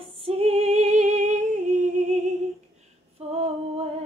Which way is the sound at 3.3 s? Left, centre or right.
Right.